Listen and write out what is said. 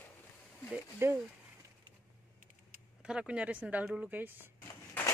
Deh. Ntar aku nyari sendal dulu guys.